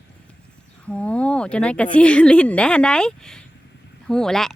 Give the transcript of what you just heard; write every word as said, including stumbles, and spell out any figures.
โอ้เจ้าน้อยกะสิลิ้นได้หันได หูแหละ.